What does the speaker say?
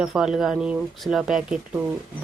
పాలు కానీ, ఉక్సుల ప్యాకెట్లు.